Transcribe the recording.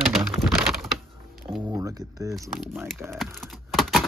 Oh, look at this. Oh my God.